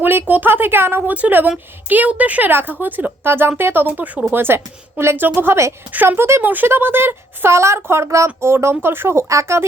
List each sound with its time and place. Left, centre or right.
0.0 s a woman's voice: right
1.0 s a woman's voice: right
4.3 s a woman's voice: right
6.4 s a woman's voice: right